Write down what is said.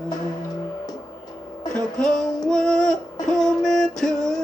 ถ้าเขาว่าพ่อแม่เธอ